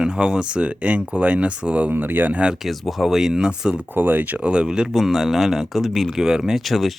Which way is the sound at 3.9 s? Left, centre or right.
Right.